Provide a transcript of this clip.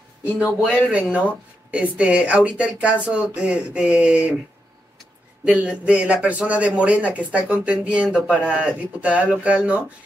Y no vuelven, ¿no? Ahorita el caso de la persona de Morena que está contendiendo para diputada local, ¿no?